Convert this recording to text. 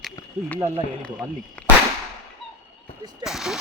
ಇಲ್ಲಲ್ಲ ಹೇಳಿದ್ದು ಅಲ್ಲಿ. ಇಷ್ಟೇ.